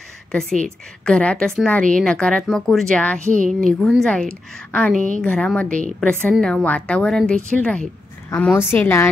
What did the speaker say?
तसेच घरात असणारी नकारात्मक ऊर्जा ही निघून जाईल आणि घरामध्ये प्रसन्न वातावरण देखील राहील. अमावस्येला.